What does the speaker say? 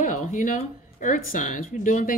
Well, you know, earth signs. You're doing things.